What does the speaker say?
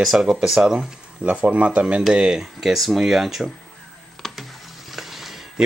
Es algo pesado. La forma también de que es muy ancho. Y